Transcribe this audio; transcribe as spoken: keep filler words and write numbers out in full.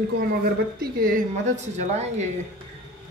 इनको हम अगरबत्ती के मदद से जलाएंगे।